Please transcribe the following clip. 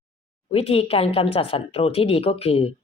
วิธีการกำจัดศัตรูที่ดีก็คือ